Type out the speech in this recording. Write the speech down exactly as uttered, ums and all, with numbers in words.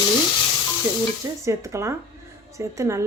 உரித்து சேர்த்துக்கலாம். சேர்த்து நல்லா.